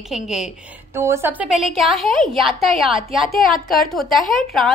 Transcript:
देखेंगे। तो सबसे पहले क्या है? यातायात। यातायात का अर्थ होता है।